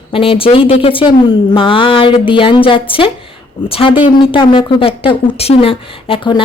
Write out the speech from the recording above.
মানে যেই দেখেছে মা আর দিয়ান যাচ্ছে ছাদে, এমনিতে আমরা খুব একটা উঠি না এখন।